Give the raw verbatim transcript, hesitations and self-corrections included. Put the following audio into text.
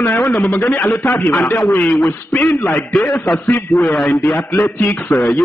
Hannaye wanda ba mu gani a littafi ba. And then we, we spin like this as if we are in the athletics, uh, you.